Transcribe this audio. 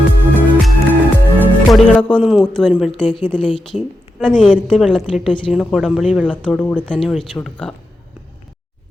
പൊടികളൊക്കെ ഒന്ന് മൂത്ത് വരുമ്പോഴത്തേക്ക് ഇതിലേക്ക് നമ്മൾ നേരത്തെ വെള്ളത്തിലിട്ട് വെച്ചിരിക്കുന്ന കുടംപുളി വെള്ളത്തോടു കൂടി തന്നെ ഒഴിച്ചു കൊടുക്കാം.